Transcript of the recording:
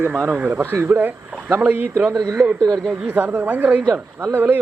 മാനമൊന്നുമില്ല. പക്ഷേ ഇവിടെ നമ്മൾ ഈ തിരുവനന്തപുരം ജില്ല വിട്ട് കഴിഞ്ഞാൽ ഈ സാധനത്തിന് ഭയങ്കര റേഞ്ചാണ്, നല്ല വിലയും.